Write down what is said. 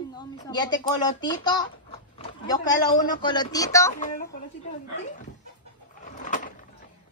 Y este colotito. Yo quiero uno colotito. ¿Quieres los colotitos aquí?